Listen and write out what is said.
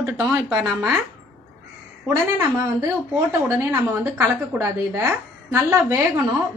போட்டுட்டோம். இப்போ நம்ம உடனே நம்ம வந்து போட்ட உடனே நம்ம வந்து கலக்கக்கூடாது. இதை நல்லா வேகணும்.